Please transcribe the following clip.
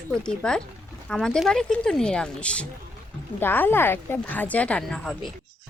বৃহস্পতিবার আমাদের বাড়ি কিন্তু নিরামিষ, ডাল আর একটা ভাজা রান্না হবে।